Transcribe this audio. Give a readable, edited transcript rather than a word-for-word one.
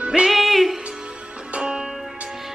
Me.